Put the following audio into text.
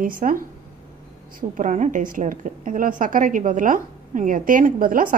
நைஸாக சூப்பரான டேஸ்ட்டில் இருக்குது. இதில் சர்க்கரைக்கு பதிலாக, இங்கே தேனுக்கு பதிலாக.